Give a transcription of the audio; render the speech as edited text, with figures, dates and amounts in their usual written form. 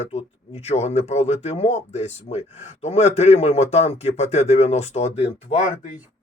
Тут нічого не пролетимо десь ми, то ми отримуємо танки ПТ-91 твардий.